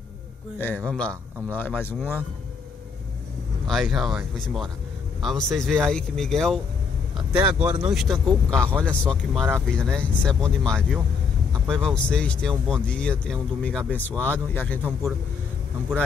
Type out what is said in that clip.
É, vamos lá, mais uma. Aí já vai, foi-se embora. Aí vocês veem aí que Miguel até agora não estancou o carro. Olha só que maravilha, né? Isso é bom demais, viu? Apoio pra vocês, tenham um bom dia, tenham um domingo abençoado e a gente vamos por aí.